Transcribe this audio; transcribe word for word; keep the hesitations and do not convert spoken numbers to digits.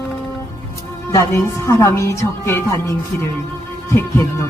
나는 사람이 적게 다닌 길을 택했노라.